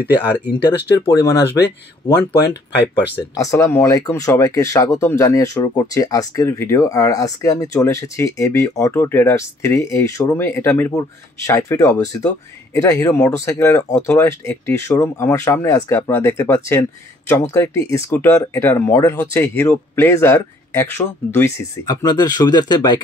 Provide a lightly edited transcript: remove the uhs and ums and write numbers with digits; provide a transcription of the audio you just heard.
আর ইন্টারেস্টের পরিমাণ আসবে 1.5%। আসসালামু আলাইকুম, সবাইকে স্বাগতম জানিয়ে শুরু করছি আজকের ভিডিও। আর আজকে আমি চলে এসেছি AB auto traders 3 এই শোরুমে। এটা মিরপুর 60 ফিটে অবস্থিত। এটা হিরো মোটরসাইকেলের অথরাইজড একটি শোরুম। আমার সামনে আজকে আপনারা দেখতে পাচ্ছেন চমৎকার একটি স্কুটার। এটার মডেল হচ্ছে hero pleasure 102 CC. আপনাদের সুবিধার্থে বাইকের